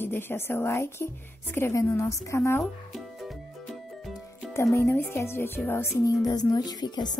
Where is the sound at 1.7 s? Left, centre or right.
Left.